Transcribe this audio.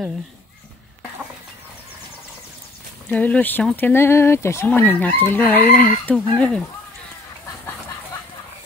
Rồi luôn sống thế nữa, cho sống mà nhà nhà thì luôn ấy lên tu nữa.